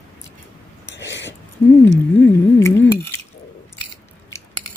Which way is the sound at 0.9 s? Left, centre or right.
Left.